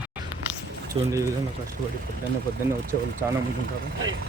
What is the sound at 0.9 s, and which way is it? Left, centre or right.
Speech, centre.